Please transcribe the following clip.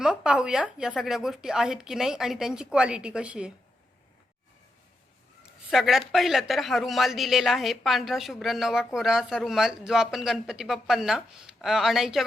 मग पाहूया या सगळ्या गोष्टी आहेत की नाही आणि त्यांची क्वालिटी कशी आहे. सगळ्यात पहिलं तर हा रुमाल दिलेला आहे, पांढरा शुभ्र नवा कोरा असा रुमाल, जो आपण गणपती बाप्पांना आणायच्या.